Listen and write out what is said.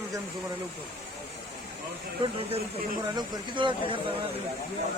Camp समोर आहे लवकर. पेट्रोल कॅम्प समोर आहे लवकर. किती वेळा करता?